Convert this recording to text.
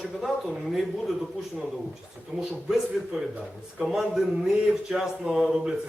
Чемпіонату не буде допущено до участі, тому що безвідповідальність. Команди невчасно роблять.